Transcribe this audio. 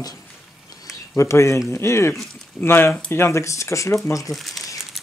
VPN. И на Яндекс кошелек можно.